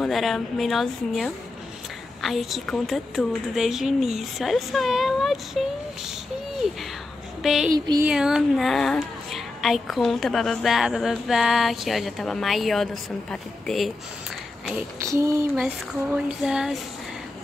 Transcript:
Quando era menorzinha. Aí aqui conta tudo desde o início. Olha só ela, gente! Baby Ana. Aí conta bababá, bababá. Aqui, ó, já tava maior dançando patetê. Aí aqui, mais coisas.